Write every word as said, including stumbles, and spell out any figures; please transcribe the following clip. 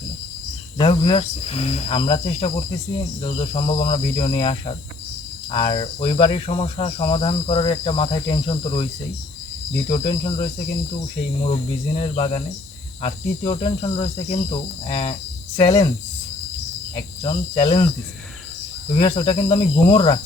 যাই হোক ভিউয়ার্স, আমরা চেষ্টা করতেছি যতদূর সম্ভব আমরা ভিডিও নিয়ে আসার। আর ওই বাড়ির সমস্যা সমাধান করার একটা মাথায় টেনশন তো রয়েছেই, দ্বিতীয় টেনশন রয়েছে কিন্তু সেই মুরব্বি জিনের বাগানে, আর তৃতীয় টেনশন রয়েছে কিন্তু চ্যালেঞ্জ, একজন চ্যালেঞ্জ দিছে। তো ভিউয়ার্স, ওটা কিন্তু আমি গুমর রাখছি।